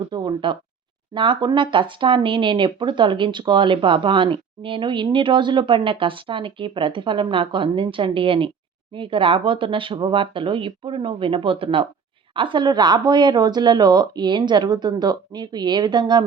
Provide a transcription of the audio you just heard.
ఉంటావు. నాకున్న కష్టాన్ని నేను ఎప్పుడు తొలగించుకోవాలి బాబా అని, నేను ఇన్ని రోజులు పడిన కష్టానికి ప్రతిఫలం నాకు అందించండి అని నీకు రాబోతున్న శుభవార్తలు ఇప్పుడు నువ్వు వినబోతున్నావు. అసలు రాబోయే రోజులలో ఏం జరుగుతుందో, నీకు ఏ విధంగా